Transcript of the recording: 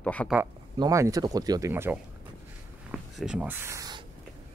墓の前にちょっとこっち寄ってみましょう。失礼します。